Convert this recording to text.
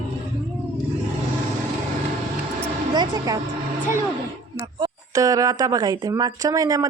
जायचं का आत? चल बघूया. नको. तर आता बघा, इथे मागच्या महिन्यामध्ये.